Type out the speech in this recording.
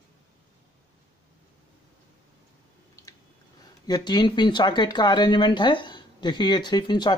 ये 3 pin socket का arrangement है। देखिए ये 3 पिन सॉकेट।